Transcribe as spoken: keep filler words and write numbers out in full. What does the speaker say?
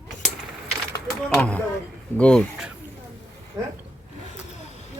Good.